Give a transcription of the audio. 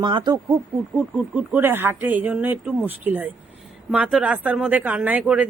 মা তো খুব কুটকুট কুটকুট করে হাঁটে, এই জন্য একটু মুশকিল হয়। মা তো রাস্তার মধ্যে কান্নাই করে।